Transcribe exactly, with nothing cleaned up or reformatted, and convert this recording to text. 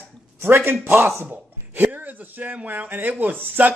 Freaking possible. Here is a ShamWow, and it will suck.